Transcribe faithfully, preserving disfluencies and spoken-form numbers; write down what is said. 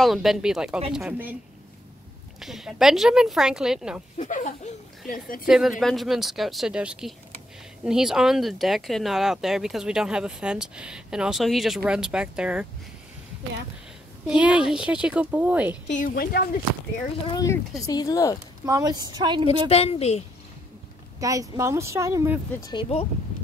Call him Benby like all the time. Benjamin. Benjamin Franklin. No. Yes, that's Same as Benjamin Scout Sadowski. And he's on the deck and not out there because we don't have a fence. And also he just runs back there. Yeah. Yeah, he's such a good boy. He went down the stairs earlier because See, look. Mom was trying to It's move. Benby. Guys, Mom was trying to move the table.